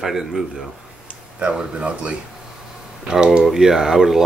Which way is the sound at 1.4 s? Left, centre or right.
Right.